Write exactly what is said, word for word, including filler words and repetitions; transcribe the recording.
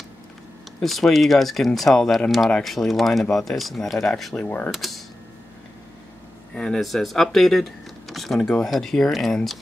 This way you guys can tell that I'm not actually lying about this and that it actually works. And it says updated. I'm just gonna go ahead here and